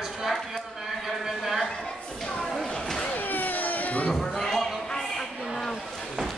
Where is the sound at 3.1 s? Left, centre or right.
Left.